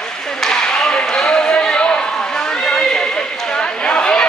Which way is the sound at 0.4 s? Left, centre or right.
Centre.